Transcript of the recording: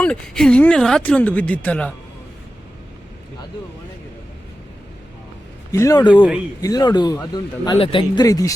ನಿನ್ನೆ ರಾತ್ರಿ ಒಂದು ಬಿದ್ದಿತ್ತಲ್ಲ. ಇಲ್ಲಿ ನೋಡು, ಇಲ್ಲಿ ನೋಡು. ಅಲ್ಲ, ತೆಗ್ದ್ರೆ ಇದು.